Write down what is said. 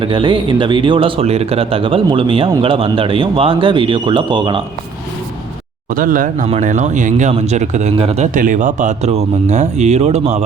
இந்த வீடியோவில் சொல்லியிருக்கிற தகவல் முழுமையாக உங்களை வந்தடையும். வாங்க வீடியோக்குள்ளே போகலாம். முதல்ல நம்ம நிலம் எங்கே அமைஞ்சிருக்குதுங்கிறத தெளிவாக பார்த்துருவோமுங்க. ஈரோடு மாவட்டம்.